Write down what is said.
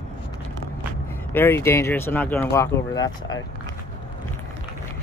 Very dangerous. I'm not going to walk over that side.